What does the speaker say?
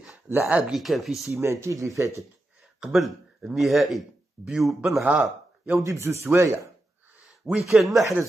لعاب اللي كان في سيمانتين اللي فاتت قبل النهائي بنهار يا ودي بزوج سوايع، وين كان محرز.